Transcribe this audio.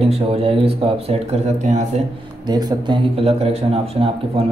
Show हो जाएगी। इसको आप सेट कर सकते हैं। यहाँ से देख सकते हैं कि colour correction option आपके फ़ोन में।